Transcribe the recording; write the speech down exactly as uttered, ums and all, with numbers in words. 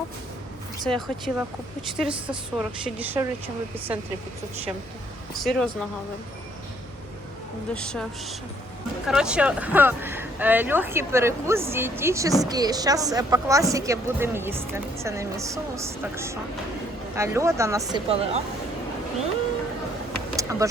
Це я хотіла купити. чотириста сорок, ще дешевле, ніж в Епіцентрі п'ятсот з чим-то. Серйозно говорю. Дешевше. Короче, легкий перекус, диетический. Сейчас по классике будемо їсти. Це не мій соус, так що. А льода насипали, а? М. Обожаю.